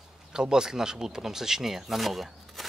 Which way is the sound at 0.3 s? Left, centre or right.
Centre.